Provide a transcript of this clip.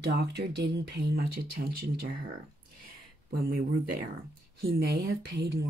Doctor didn't pay much attention to her when we were there. He may have paid more.